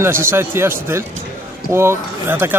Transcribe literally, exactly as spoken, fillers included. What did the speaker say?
Sér sæti í efstu deild og þetta gat.